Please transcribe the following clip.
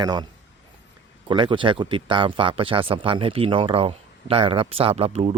นอน กดไลค์กดแชร์กดติดตามฝากประชาสัมพันธ์ให้พี่น้องเราได้รับทราบรับรู้